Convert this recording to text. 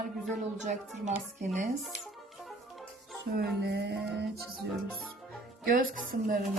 Güzel olacaktır maskeniz. Şöyle çiziyoruz. Göz kısımlarını.